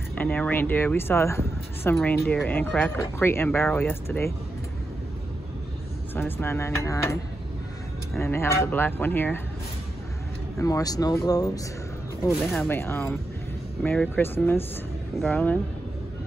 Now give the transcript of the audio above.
And then reindeer. We saw some reindeer in Crate and Barrel yesterday. This one is $9.99. And then they have the black one here. And more snow globes. Oh, they have a Merry Christmas garland.